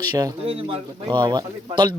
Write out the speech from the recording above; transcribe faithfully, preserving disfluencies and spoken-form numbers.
Siya. Kawawa. Tol,